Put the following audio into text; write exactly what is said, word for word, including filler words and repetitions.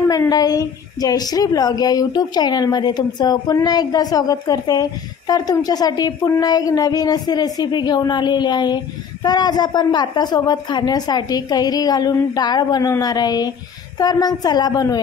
मंडळी, जयश्री ब्लॉग या यूट्यूब चॅनलमध्ये तुमचं पुन्हा एकदा स्वागत करते. तर तुमच्यासाठी पुन्हा एक नवीन अशी रेसिपी घेऊन आलेली आहे. तर आज आपण भातासोबत खाण्यासाठी कैरी घालून डाळ बनवणार आहे. तर मग चला बनवूया.